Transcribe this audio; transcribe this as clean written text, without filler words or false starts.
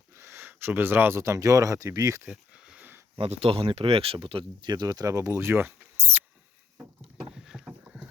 Щоб зразу там дьоргати, бігти. Вона до того не привикша, бо то дідові треба було йо.